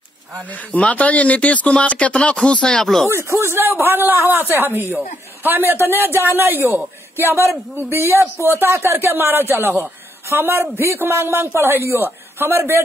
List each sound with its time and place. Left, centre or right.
0.7 s speech: centre
3.3 s speech: right